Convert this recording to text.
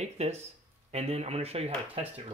Take this, and then I'm going to show you how to test it.